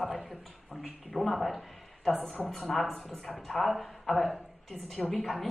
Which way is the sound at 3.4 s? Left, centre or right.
Centre.